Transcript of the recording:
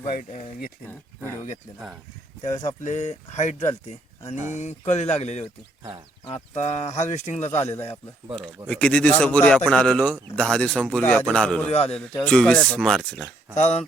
Bite घेतलेली, video घेतलेला, त्यावेळेस आपले हाईट झालती आणि कळी लागलेली होती. आता हार्वेस्टिंगलाच आलेलं आहे आपलं. बरोबर. किती दिवसापूर्वी आपण आलेलो? 10 दिवसांपूर्वी आपण आलेलो. दिवसापूर्वी आलेलो, त्यावेळेस 24 कळ्याच होत्या. मार्चला. साधारणतः.